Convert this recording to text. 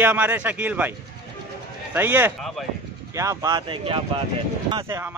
हमारे शकील भाई, सही है? हाँ भाई, क्या बात है, क्या बात है। यहाँ से हम।